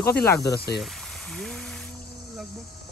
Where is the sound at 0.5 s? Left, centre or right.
Left.